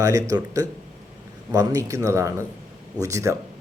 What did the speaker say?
തൊട്ട് വന്ദിക്കുന്നതാണ് ഉചിതം.